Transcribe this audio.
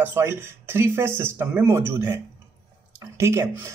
Soil three phase system में मौजूद है, ठीक है।